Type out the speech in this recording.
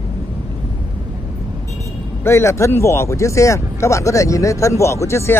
Đây là thân vỏ của chiếc xe. Các bạn có thể nhìn thấy thân vỏ của chiếc xe.